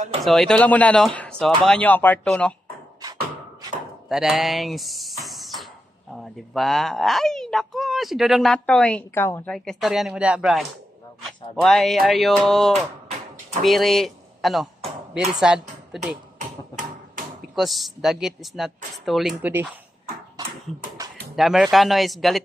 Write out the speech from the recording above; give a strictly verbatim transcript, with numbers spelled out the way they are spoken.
So ito lang muna, no. So abangan nyo ang part two, no. Tadangs. Oh, di ba? Ay, nako, si Dodong Natoy. Ikaw, sa istorya ni mo da, Brad. Why are you very, ano, very sad today? Because the gate is not installing today. The Americano is galit.